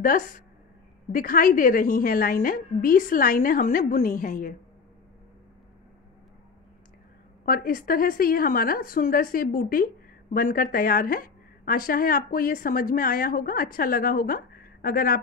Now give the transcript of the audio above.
10 दिखाई दे रही हैं लाइनें, 20 लाइनें हमने बुनी हैं ये। और इस तरह से ये हमारा सुंदर सी बूटी बनकर तैयार है। आशा है आपको ये समझ में आया होगा, अच्छा लगा होगा। अगर आप।